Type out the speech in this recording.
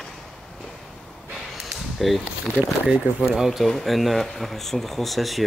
Oké, ik heb gekeken voor een auto en er stond een Golf 6 hier.